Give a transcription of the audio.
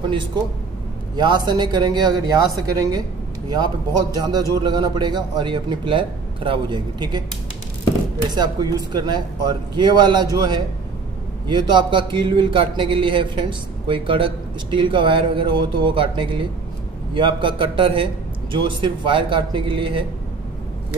अपन इसको यहाँ से नहीं करेंगे, अगर यहाँ से करेंगे तो यहाँ पे बहुत ज़्यादा जोर लगाना पड़ेगा और ये अपनी प्लायर ख़राब हो जाएगी, ठीक है। ऐसे आपको यूज़ करना है। और ये वाला जो है ये तो आपका कील वील काटने के लिए है फ्रेंड्स, कोई कड़क स्टील का वायर वगैरह हो तो वो काटने के लिए। ये आपका कटर है जो सिर्फ वायर काटने के लिए है।